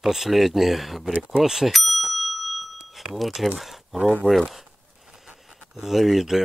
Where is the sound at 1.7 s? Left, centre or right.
Centre.